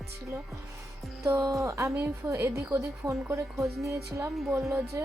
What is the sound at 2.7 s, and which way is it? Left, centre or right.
Speech, right.